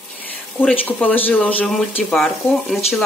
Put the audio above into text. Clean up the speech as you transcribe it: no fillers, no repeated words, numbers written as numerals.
Курочку положила уже в мультиварку, начала